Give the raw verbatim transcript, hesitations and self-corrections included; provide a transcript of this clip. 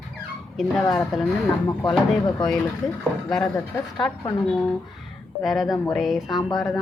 இந்த வாரத்துலேருந்து நம்ம குலதெய்வ கோயிலுக்கு விரதத்தை ஸ்டார்ட் பண்ணுவோம். விரதம் ஒரே சாம்பார் தான்.